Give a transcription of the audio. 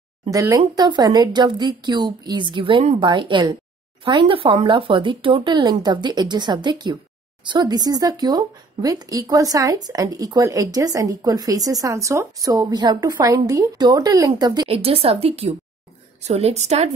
The length of an edge of the cube is given by L. Find the formula for the total length of the edges of the cube. So this is the cube with equal sides and equal edges and equal faces also. So we have to find the total length of the edges of the cube. So let's start.